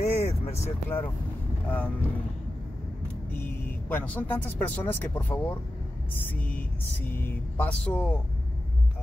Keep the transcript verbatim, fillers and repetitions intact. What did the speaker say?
Merced, claro. Um, y bueno, son tantas personas que por favor, si, si paso.